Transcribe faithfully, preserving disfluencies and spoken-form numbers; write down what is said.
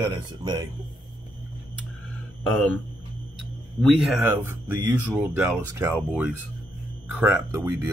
That as it may. Um, we have the usual Dallas Cowboys crap that we deal